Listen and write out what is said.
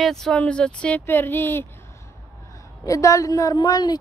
С вами Зацепер, и мне дали нормальный.